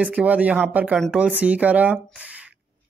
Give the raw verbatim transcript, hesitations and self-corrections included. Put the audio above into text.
इसके बाद यहाँ पर कंट्रोल सी करा,